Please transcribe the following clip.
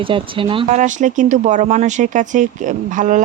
যাচ্ছে না। জ্বর আসলে কিন্তু বড় মানুষের কাছে ভালো।